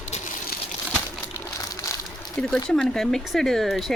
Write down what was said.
ఇది కొంచెం మనకి మిక్స్డ్.